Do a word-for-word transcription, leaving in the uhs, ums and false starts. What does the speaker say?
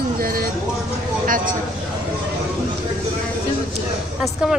আচ্ছা। আজকে আমার।